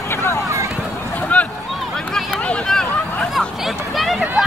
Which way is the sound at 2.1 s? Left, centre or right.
Centre.